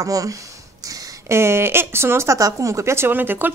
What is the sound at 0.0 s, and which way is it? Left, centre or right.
Speech, right.